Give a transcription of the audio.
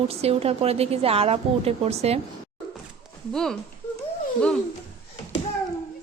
উঠছি, উঠার পরে দেখি যে আরাপও উঠে পড়ছে। Boom boom.